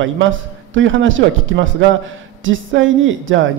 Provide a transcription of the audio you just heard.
いますという話は聞きますが、実際にじゃあ。